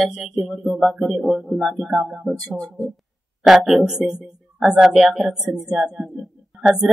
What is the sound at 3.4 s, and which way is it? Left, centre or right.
Speech, centre.